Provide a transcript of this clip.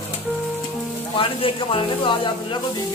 पानी देख के मारेंगे तो आज आप को।